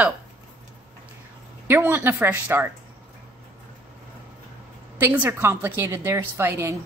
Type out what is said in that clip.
Oh, you're wanting a fresh start. Things are complicated. There's fighting.